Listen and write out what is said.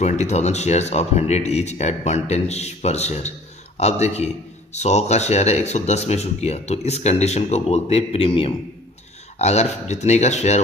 20,000 shares of 100 each at 110 per share. अब देखिए 100 का शेयर है, 110 में इशू किया, तो इस कंडीशन को बोलते हैं प्रीमियम। अगर जितने का शेयर।